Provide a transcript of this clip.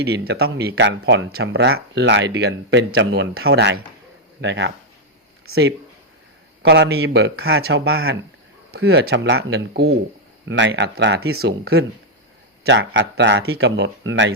ดินจะต้องมีการผ่อนชำระรายเดือนเป็นจำนวนเท่าใด นะครับ 10. กรณีเบิกค่าเช่าบ้านเพื่อชำระเงินกู้ในอัตราที่สูงขึ้น จากอัตราที่กำหนดใน